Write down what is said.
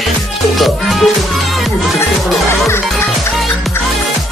Nggak bisa.